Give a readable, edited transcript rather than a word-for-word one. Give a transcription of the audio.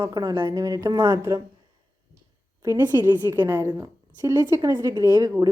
നോക്കണമല്ലോ, അതിന് വേണ്ടിയിട്ട് മാത്രം. പിന്നെ ചില്ലി ചിക്കനായിരുന്നു. ചില്ലി ചിക്കൻ ഇച്ചിരി ഗ്രേവി കൂടി.